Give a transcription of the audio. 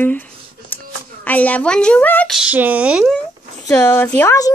I love One Direction. So if you're watching